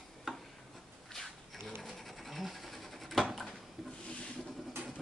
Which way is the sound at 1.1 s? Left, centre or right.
Centre.